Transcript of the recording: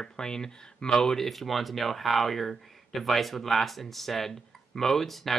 Airplane mode if you want to know how your device would last in said modes. Now